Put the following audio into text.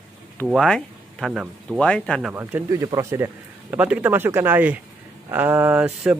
Tuai, tanam, tuai, tanam. Macam tu je proses dia. Lepas tu kita masukkan air.